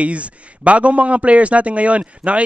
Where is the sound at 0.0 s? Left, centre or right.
Right.